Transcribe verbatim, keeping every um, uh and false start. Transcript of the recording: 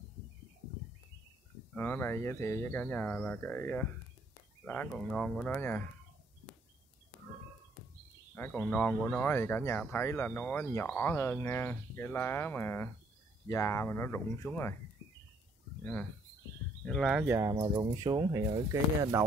Ở đây giới thiệu với cả nhà là cái lá còn non của nó nha. Lá còn non của nó thì cả nhà thấy là nó nhỏ hơn nha, cái lá mà già mà nó rụng xuống rồi. Cái lá già mà rụng xuống thì ở cái đầu.